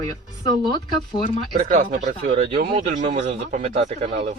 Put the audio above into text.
Солодка форма Прекрасно працює радіомодуль, ми можемо запам'ятати канали.